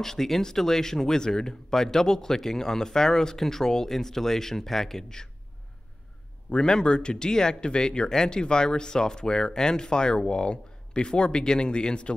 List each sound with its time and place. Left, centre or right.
0.0 s speech: centre
6.5 s speech: centre